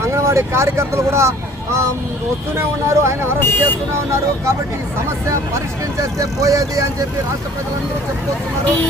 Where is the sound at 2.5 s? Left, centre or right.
Right.